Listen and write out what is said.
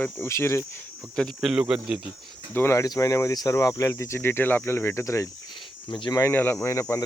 उशीर आहे, फक्त ती पिल्लू कधी देते. 2-2.5 महिन्यामध्ये सर्व आपल्याला तिची डिटेल आपल्याला भेटत राहील. म्हणजे महिन्याला महिना 15.